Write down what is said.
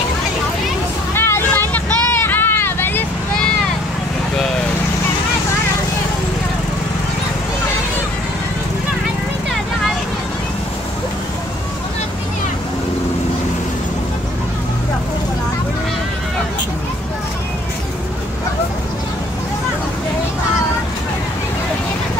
Banyak deh. Ah, balik deh. Oke.